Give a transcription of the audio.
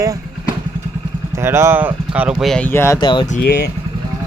હેડો, કારુભાઈ આવી ગયા, તો હવે જઈએ.